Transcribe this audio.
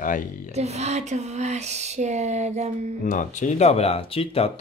Aj, aj. 2, 2, 7. No, czyli dobra, czyli to.